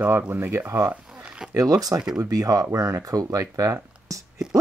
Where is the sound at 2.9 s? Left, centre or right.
Right.